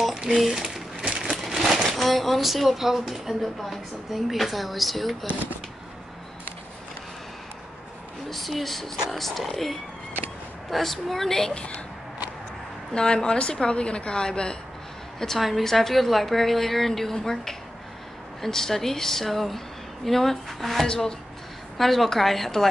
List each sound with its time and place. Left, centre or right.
0.1 s speech: centre
1.0 s a sound: right
1.5 s a sound: centre
1.9 s speech: centre
8.3 s speech: centre
11.2 s a woman's voice: centre
12.9 s a woman's voice: left
15.3 s speech: centre
15.6 s a woman's voice: centre